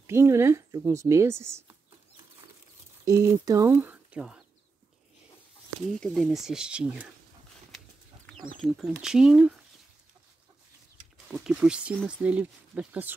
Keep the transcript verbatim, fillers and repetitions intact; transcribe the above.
Pinho, né? De alguns meses. E então, aqui, ó. Aqui, cadê minha cestinha? Aqui no cantinho. Aqui por cima, senão ele vai ficar sujo.